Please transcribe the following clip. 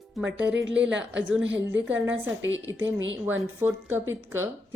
मटर इडलीला अजून हेल्दी करण्यासाठी इथे मी 1/4 कप इतकं.